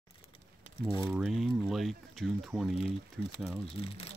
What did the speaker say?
Moraine Lake, June 28, 2000.